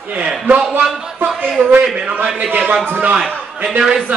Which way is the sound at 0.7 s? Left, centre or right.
Right.